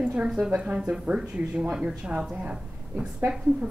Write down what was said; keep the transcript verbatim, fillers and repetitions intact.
In terms of the kinds of virtues you want your child to have. Expect and